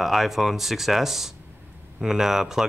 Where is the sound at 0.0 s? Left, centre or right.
Centre.